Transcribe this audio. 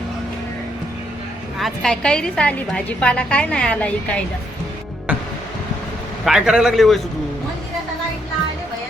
आज काय कैरीच आली, भाजीपाला काय नाही आला इकायला. काय करायला लागली वैसू तू? मंदिराचा लाईट लावले भैया.